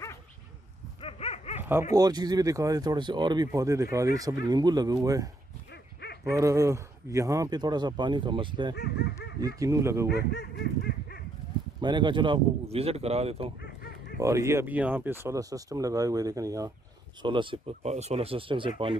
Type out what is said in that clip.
आपको और चीज़ें भी दिखा दे, थोड़े से और भी पौधे दिखा दे। सब नींबू लगा हुआ है, पर यहाँ पे थोड़ा सा पानी का मसला है। ये किन्नू लगा हुआ है, मैंने कहा चलो आपको विज़िट करा देता हूँ। और ये अभी यहाँ पे सोलर सिस्टम लगाए हुए, लेकिन यहाँ सोलर सिस्टम से पानी।